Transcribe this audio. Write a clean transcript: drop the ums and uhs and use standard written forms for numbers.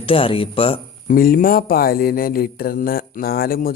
അടുത്ത അറിയിപ്പ്, മിൽമ പാലിന് ലിറ്ററിന് 4 മുതൽ.